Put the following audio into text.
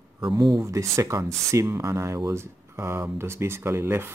Remove the second SIM, and I was just basically left.